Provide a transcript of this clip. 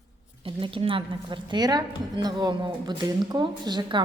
Однокімнатна квартира в новому будинку ЖК.